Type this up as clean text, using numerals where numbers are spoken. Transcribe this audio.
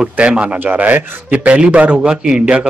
तय माना जा रहा है। ये पहली बार होगा कि इंडिया का